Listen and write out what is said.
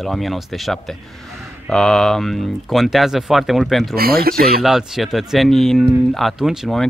La 1907. Contează foarte mult pentru noi, ceilalți cetățeni, atunci, în momentul